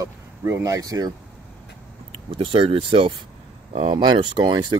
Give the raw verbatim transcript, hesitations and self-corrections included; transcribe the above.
Real nice here with the surgery itself. Uh, minor scarring, still.